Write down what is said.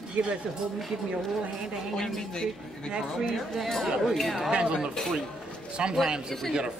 Give me a whole hand to hang on the tree, and I freeze them. Yeah, it depends on the fruit. Sometimes if we get a